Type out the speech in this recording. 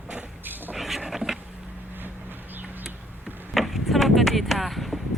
터널까지 다.